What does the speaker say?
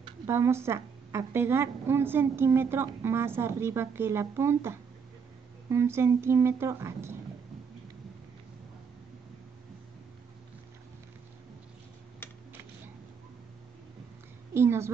Vamos a pegar un centímetro más arriba que la punta, un centímetro aquí. Y nos